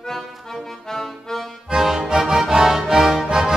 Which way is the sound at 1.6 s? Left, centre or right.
Centre.